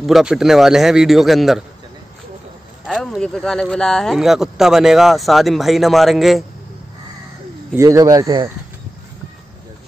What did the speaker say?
बुरा पिटने वाले हैं वीडियो के अंदर। अरे मुझे पिटवाने बोला है। इनका कुत्ता बनेगा, सादिम भाई ना मारेंगे ये जो बैठे हैं।